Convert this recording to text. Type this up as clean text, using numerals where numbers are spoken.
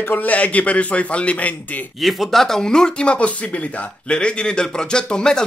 Colleghi per i suoi fallimenti. Gli fu data un'ultima possibilità, le redini del progetto Metal